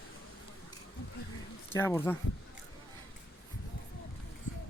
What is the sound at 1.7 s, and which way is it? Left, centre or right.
Speech, centre.